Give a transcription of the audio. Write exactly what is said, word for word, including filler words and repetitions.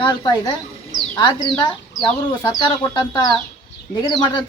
ಆಗ್ತಾ ಇದೆ. ಆದ್ದರಿಂದ ಅವರು ಸರ್ಕಾರ ಕೊಟ್ಟಂಥ ನಿಗದಿ ಮಾಡಿದಂಥ.